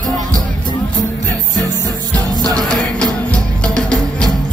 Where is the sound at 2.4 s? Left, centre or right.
Right.